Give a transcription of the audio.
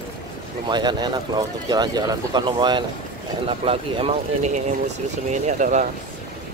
Lumayan enak lah untuk jalan-jalan, bukan lumayan enak lagi, emang ini musim semi ini adalah.